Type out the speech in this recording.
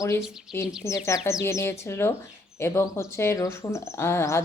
মরিচ 3 থেকে 4টা দিয়ে নিয়েছিল এবং হচ্ছে রসুন।